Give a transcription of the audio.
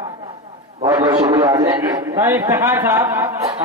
बहुत बहुत शुक्रिया भाई इफ्तिखार साहब।